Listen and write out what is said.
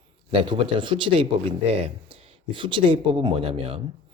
네, 두 번째는 수치대입법인데 이 수치대입법은 뭐냐면